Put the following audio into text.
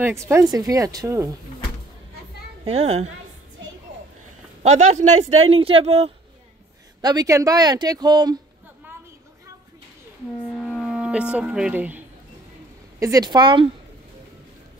Expensive here too. Yeah. Oh, that nice dining table that we can buy and take home. But Mommy, look how pretty it is. It's so pretty. Is it farm?